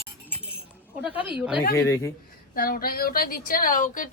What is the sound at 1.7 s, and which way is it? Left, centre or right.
Speech, centre.